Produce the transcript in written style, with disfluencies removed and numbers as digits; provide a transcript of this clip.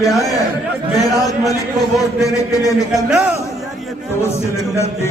आए मेराज मलिक को वोट देने के लिए निकलना तो वो सिलेंडर।